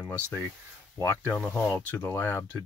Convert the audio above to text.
unless they walk down the hall to the lab to